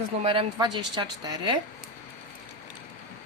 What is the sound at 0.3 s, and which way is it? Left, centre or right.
A woman's voice, right.